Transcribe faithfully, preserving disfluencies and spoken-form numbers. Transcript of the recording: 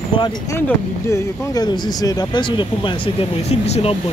But at the end of the day, you can't get to see say that person wey dey put mind say get money, if be say not.